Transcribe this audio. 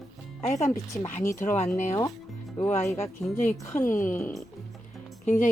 빨간 빛이 많이 들어왔네요. 이 아이가 굉장히